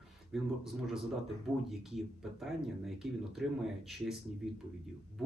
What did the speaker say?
Він зможе задати будь-які питання, на які він отримає чесні відповіді.